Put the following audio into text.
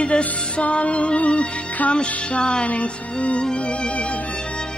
The sun comes shining through.